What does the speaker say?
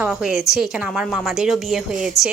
খাওয়া হয়েছে। এখানে আমার মামাদেরও বিয়ে হয়েছে।